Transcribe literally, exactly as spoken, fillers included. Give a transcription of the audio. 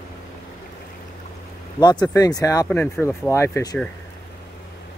Lots of things happening for the fly fisher.